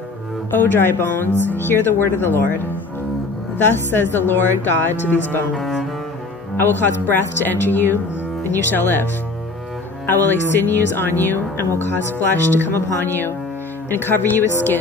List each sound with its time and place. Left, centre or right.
0.5 s speech: left
5.6 s double bass: centre
6.5 s speech: left
10.0 s speech: left